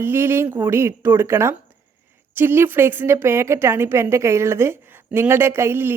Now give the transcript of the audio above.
മല്ലിയിലയും കൂടി ഇട്ട് കൊടുക്കണം. ചില്ലി ഫ്ലേക്സിന്റെ പാക്കറ്റാണ് ഇപ്പോൾ എന്റെ കയ്യിലുള്ളത്. നിങ്ങളുടെ കയ്യിൽ